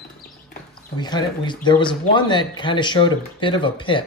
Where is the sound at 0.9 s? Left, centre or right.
Centre.